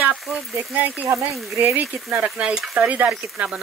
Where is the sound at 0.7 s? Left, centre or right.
Right.